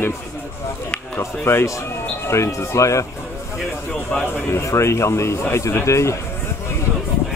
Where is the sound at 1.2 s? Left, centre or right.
Left.